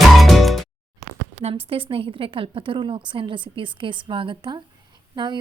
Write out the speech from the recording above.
ನಮಸ್ತೆ ಸ್ನೇಹಿತರೆ, ಕಲ್ಪತರು vlogs and ರೆಸಿಪೀಸ್ಗೆ ಸ್ವಾಗತ. ನಾವು.